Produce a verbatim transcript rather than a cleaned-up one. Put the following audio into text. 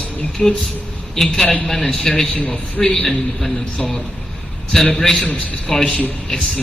Includes encouragement and cherishing of free and independent thought, celebration of scholarship excellence.